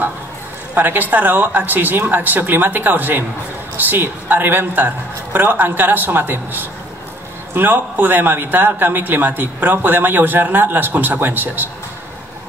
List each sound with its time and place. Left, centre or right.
0.7 s speech: right